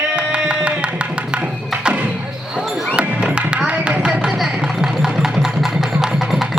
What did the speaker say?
நாளைக்கு செத்துட்டேன்.